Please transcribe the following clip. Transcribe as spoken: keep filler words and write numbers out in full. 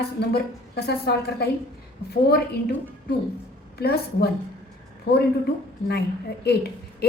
Number कसा solve करता येईल? Four into two plus one, four into two nine, eight.